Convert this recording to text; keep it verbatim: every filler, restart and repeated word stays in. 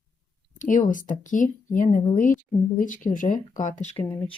І ось такі є невеличкі, невеличкі вже катишки.